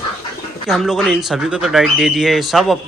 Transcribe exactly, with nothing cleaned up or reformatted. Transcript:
कि हम लोगों ने इन सभी को तो डाइट दे दी है, सब।